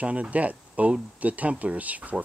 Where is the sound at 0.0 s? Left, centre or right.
Right.